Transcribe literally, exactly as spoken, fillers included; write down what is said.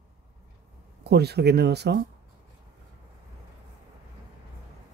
고리 속에 넣어서.